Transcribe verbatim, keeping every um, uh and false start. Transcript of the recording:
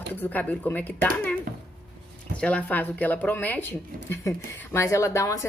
Do cabelo como é que tá, né? Se ela faz o que ela promete. Mas ela dá uma